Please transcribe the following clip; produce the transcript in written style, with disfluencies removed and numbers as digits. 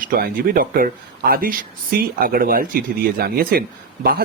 আইনজীবী doctor Adish C Agarwal চিঠি দিয়ে জানিয়েছেন,